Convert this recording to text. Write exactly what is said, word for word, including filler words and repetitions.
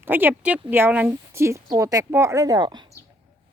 ก็เหยียบจึกเดียวนั้นฉีดโปแตกเปาะเลยเดี๋ยว